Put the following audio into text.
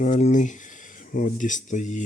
От дістає.